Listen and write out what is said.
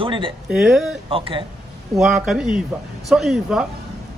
Owulidde? Eh. Okay. Wakabi Eva. So Eva.